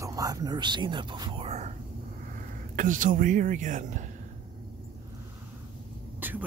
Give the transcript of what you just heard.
I've never seen that before. Because it's over here again. 2 by.